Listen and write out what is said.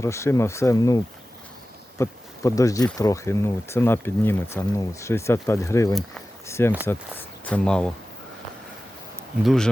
Грошима, все, ну, подождіть трохи, ну, ціна підніметься, ну, 65 гривень, 70 це мало. Дуже.